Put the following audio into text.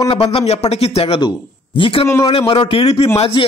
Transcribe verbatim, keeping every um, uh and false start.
ఉన్న బంధం ఎప్పటికీ తెగదు. ఈ క్రమంలోనే మరో టీడీపీ మాజీ